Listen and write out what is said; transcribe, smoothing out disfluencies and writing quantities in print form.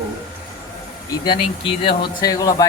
ইদানিং কি যে হচ্ছে এগুলো।